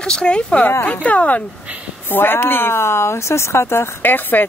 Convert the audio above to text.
Geschreven. Ja. Kijk dan. Vet lief. Zo schattig. Echt vet.